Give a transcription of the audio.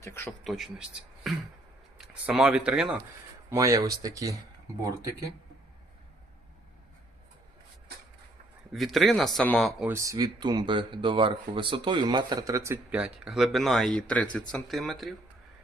Якщо в точності. Сама вітрина має ось такі бортики. Вітрина сама ось від тумби до верху висотою 1,35 м, глибина її 30 см.